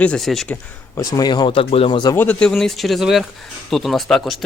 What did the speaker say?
Засічки. Ось ми його отак будемо заводити вниз через верх. Тут у нас також.